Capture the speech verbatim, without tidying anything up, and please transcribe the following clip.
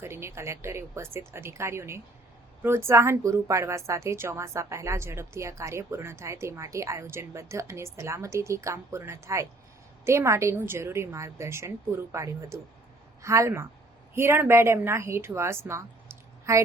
કરીને કલેક્ટરે ઉપસ્થિત અધિકારીઓને પ્રોત્સાહન પૂરું પાડવા સાથે ચોમાસા પહેલા ઝડપથી આ કાર્ય પૂર્ણ થાય તે માટે આયોજનબદ્ધ અને સલામતીથી કામ પૂર્ણ થાય તે માટેનું જરૂરી માર્ગદર્શન પૂરું પાડ્યું હતું. હાલમાં હિરણ બે ડેમના હેઠવાસમાં.